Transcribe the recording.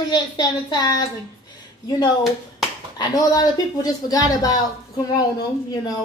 Yet sanitize, and you know, I know a lot of people just forgot about Corona, you know.